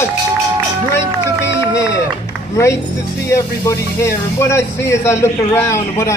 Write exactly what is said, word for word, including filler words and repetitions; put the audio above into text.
Great to be here. Great to see everybody here. And what I see as I look around, what I